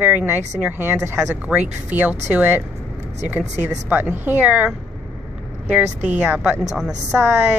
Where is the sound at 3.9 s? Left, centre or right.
Right.